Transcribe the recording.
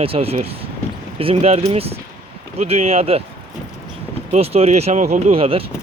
Çalışıyoruz. Bizim derdimiz bu dünyada dosdoğru yaşamak olduğu kadar.